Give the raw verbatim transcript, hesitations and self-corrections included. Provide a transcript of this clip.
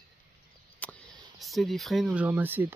C'était des frênes où je ramassais.